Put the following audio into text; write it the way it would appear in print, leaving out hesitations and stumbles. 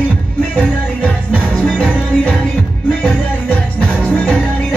मेरी रानी नाच नाच मेरी रानी रानी मेरी रानी नाच नाच मेरी रानी।